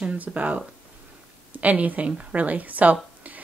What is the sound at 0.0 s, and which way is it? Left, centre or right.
Speech, right.